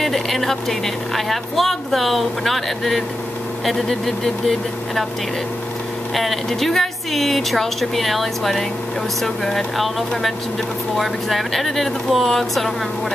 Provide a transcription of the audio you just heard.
And updated. I have vlogged though, but not edited, and updated. And did you guys see Charles Trippy and Allie's wedding? It was so good. I don't know if I mentioned it before because I haven't edited the vlog, so I don't remember what